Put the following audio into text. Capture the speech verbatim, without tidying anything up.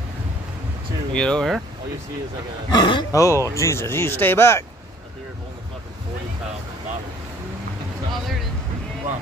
Two. You get over here? All you see is like a Oh, Jesus, you stay back. A beard holding a fucking forty pound bottle. Oh, there it is.